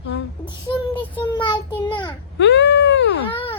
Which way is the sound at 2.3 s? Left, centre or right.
Left.